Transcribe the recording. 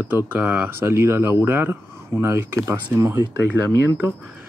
Toca salir a laburar una vez que pasemos este aislamiento.